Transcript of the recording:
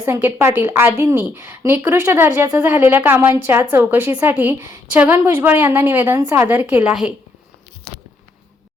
संकेत पाटील आदींनी निकृष्ट दर्जाचं झालेल्या कामांच्या चौकशीसाठी छगन भुजबळ यांना निवेदन सादर केलं आहे.